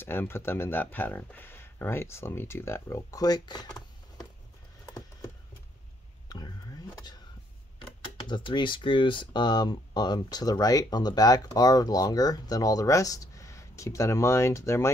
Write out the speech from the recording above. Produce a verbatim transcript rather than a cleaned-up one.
And put them in that pattern. All right, so let me do that real quick. All right. The three screws um, um, to the right on the back are longer than all the rest. Keep that in mind. There might